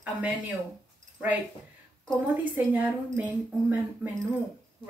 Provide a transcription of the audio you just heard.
A menu, right? Cómo diseñar un menú.